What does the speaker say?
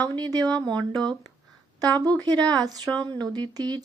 ছাউনি দেওয়া মণ্ডপ, তাঁবু ঘেরা আশ্রম, নদী তীর।